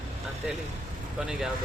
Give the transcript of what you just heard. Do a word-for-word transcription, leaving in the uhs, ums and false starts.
ಅಂತೇಳಿ ಕೊನೆಗೆ ಯಾವುದು.